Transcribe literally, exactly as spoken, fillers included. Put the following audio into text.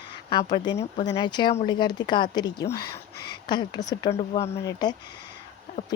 അപ്പോഴത്തേനും ബുധനാഴ്ചയാകും പുള്ളിക്കാരത്തി കാത്തിരിക്കും കളർ ഡ്രസ്സ് ഇട്ടുകൊണ്ട് പോകാൻ വേണ്ടിയിട്ട്.